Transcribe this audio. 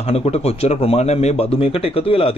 ගහනකොට කොච්චර ප්‍රමාණයක් මේ බදු මේකට එකතු වෙලා.